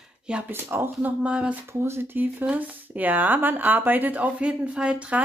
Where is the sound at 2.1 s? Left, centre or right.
Right.